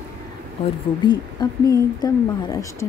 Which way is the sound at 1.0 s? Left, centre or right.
Centre.